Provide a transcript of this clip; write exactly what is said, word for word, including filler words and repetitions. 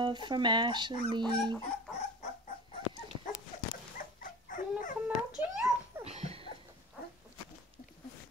From Ashley. You wanna come out to you?